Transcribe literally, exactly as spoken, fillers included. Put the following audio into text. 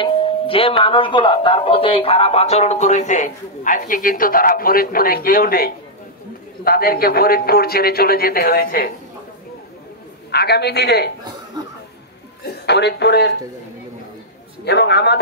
যে মানুষগুলা তার প্রতি এই খারাপ আচরণ করেছে, আজকে কিন্তু তারা ফরিদপুরে কেউ নেই, তাদেরকে ফরিদপুর ছেড়ে চলে যেতে হয়েছে। আগামী দিনে ফরিদপুরের এবং আমাদের।